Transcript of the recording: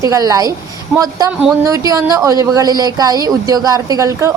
കളിലായി മൊത്തം 301 ഒഴിവുകളിലേക്കായി ഉദ്യോഗാർത്ഥികൾക്ക്.